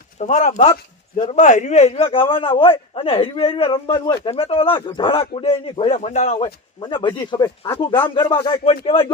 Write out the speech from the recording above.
તમારા બાપ ગરબા હરવે હરવે ગાવાના હોય અને હરવે હરવે રમવાનું હોય. તમે તો ઓલા ગધાડા કુડે એની ઘોડે મંડાણા હોય. મને બધી ખબર. આખું ગામ ગરબા ગાય, કોઈને કહેવાય.